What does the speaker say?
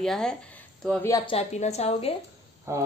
दिया है। तो अभी आप चाय पीना चाहोगे? हाँ।